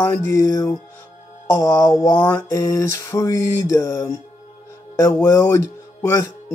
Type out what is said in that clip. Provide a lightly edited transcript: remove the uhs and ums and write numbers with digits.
You. All I want is freedom. A world with